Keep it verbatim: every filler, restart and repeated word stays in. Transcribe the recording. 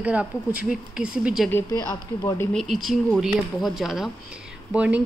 अगर आपको कुछ भी किसी भी जगह पे आपकी बॉडी में इचिंग हो रही है, बहुत ज़्यादा बर्निंग।